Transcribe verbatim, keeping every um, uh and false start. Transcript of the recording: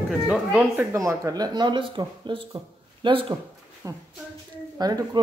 Okay, don't, don't take the marker. Let, now let's go. Let's go. Let's go. Hmm. I need to close.